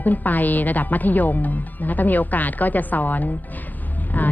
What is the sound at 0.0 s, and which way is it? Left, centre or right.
A woman's voice, left.